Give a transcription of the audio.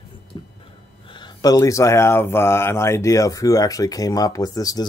But at least I have an idea of who actually came up with this design.